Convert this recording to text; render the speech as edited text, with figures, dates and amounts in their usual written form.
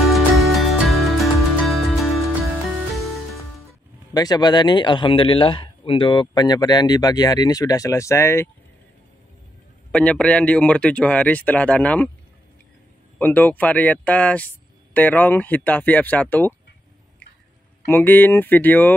Baik sahabat tani, alhamdulillah untuk penyepraian di pagi hari ini sudah selesai. Penyepraian di umur 7 hari setelah tanam. Untuk varietas terong Hitavi F1. Mungkin video